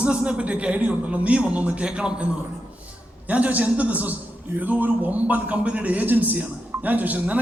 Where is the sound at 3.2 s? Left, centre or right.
Right.